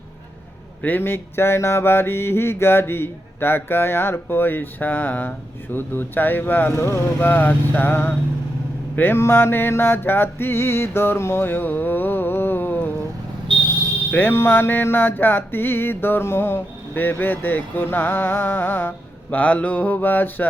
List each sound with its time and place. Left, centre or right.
0.8 s music: left
5.7 s mantra: left
6.7 s music: left
7.2 s mantra: left
9.0 s music: left
14.1 s music: left
19.4 s mantra: centre